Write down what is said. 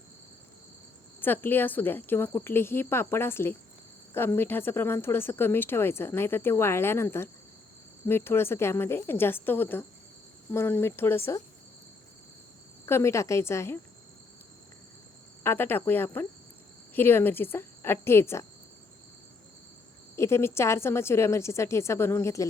चकली असू द्या किंवा कुठलेही पापड असले का मिठाचं प्रमाण थोडंसं कमीच ठेवायचं, नाहीतर ते वाळल्यानंतर मीठ थोडंसं त्यामध्ये जास्त होतं, म्हणून मीठ थोडंसं कमी टाकायचं आहे. आता टाकूया आपण हिरव्या मिरचीचा ठेचा. इथे मी 4 चमच हिरव्या मिरचीचा ठेचा बनवून घेतलेला.